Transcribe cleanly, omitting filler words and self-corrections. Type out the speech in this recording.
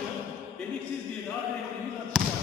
Deliksiz bir daha direklerimiz atış.